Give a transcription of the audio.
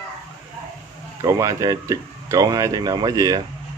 Cậu ba, cậu hai chừng nào mới về?